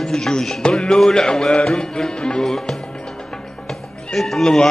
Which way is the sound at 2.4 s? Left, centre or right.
Centre.